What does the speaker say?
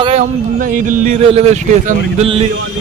गए हम नई दिल्ली रेलवे स्टेशन, दिल्ली।